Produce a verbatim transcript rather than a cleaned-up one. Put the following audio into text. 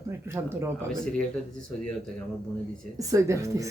একটু সান্ত্বনাও পাবেন। আমি সিরিয়ালটা দিচ্ছি সৌদি আরব থেকে, আমার বোনে দিছে। সৌদি আরব থেকে।